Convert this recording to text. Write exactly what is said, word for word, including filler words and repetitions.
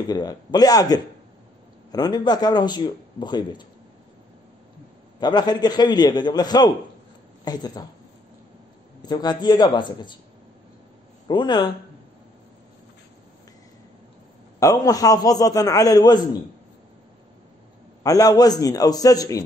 بڵێ ئاگر. هەرۆنی با کابرا هۆشی بخۆی بێت. کابرا خەریکە خەوی لێ بێت، بڵێ خەو ئەی تەتا ئەو کاتیەگە باسەکە چی ڕوونە. أو محافظة على الوزن، على وزن أو سجع.